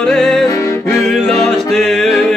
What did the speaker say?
Îl aștept.